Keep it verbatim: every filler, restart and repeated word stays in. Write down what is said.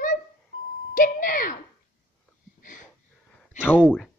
Get now! Toad.